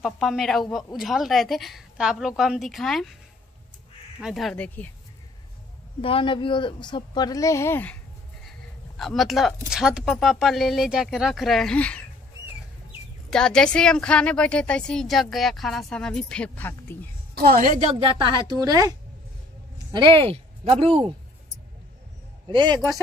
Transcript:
पापा मेरा उझल रहे थे तो आप लोग को हम दिखाएं। इधर देखिए धान अभी वो सब पड़ले है, मतलब छत पर पापा ले ले जाके रख रहे हैं। जैसे ही हम खाने बैठे तैसे ही जग गया, खाना साना भी फेंक फाक दिए। कहे जग जाता है तू रे? अरे गबरू रे गोसा।